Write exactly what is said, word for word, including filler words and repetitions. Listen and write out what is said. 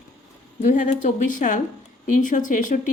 দুই হাজার চব্বিশ সাল তিনশো ছেষট্টি।